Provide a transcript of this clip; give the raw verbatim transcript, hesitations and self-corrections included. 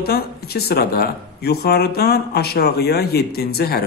İki sırada yuxarıdan aşağıya yeddinci hərf.